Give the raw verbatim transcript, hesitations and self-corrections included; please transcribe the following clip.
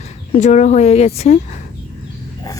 জোড়ো হয়ে গেছে।